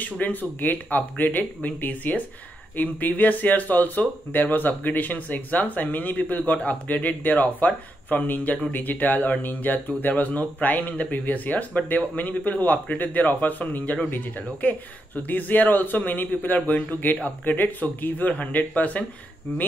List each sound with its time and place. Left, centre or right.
0.0 s a man's voice: left